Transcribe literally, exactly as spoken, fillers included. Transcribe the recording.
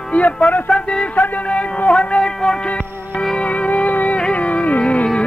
એ પરસંદી સજને કોહને કોઠી.